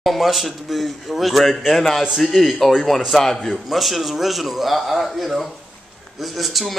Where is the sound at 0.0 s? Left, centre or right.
Centre.